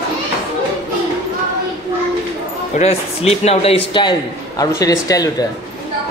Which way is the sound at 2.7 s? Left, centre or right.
Left.